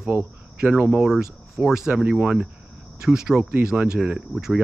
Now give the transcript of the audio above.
General Motors 471 two-stroke diesel engine in it, which we